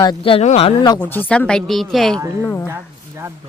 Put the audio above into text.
Giờ chúng nó cũng chỉ sắm bài đi thế cũng nó.